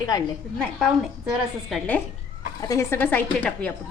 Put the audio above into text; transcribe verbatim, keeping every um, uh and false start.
काढले. नाही, पाव नाही, जरासंच काढले. आता हे सगळं साहित्य टाकूया आपण.